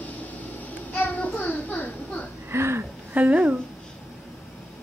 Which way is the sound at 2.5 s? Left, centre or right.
Right.